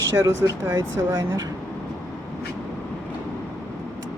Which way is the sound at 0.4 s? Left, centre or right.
Right.